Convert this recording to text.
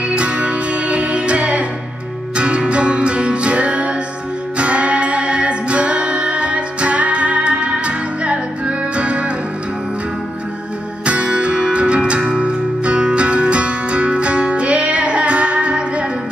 Me then you want me just as much. I got a girl crush. Yeah, I got a